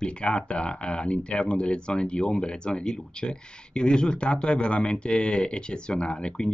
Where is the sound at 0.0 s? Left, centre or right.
Left.